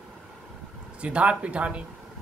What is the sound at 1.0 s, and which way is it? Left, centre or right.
Speech, right.